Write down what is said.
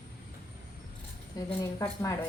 ಇದನ್ನೀಗ cut ಮಾಡುವ.